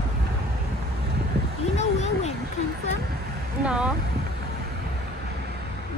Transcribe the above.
You know where wind comes from? No.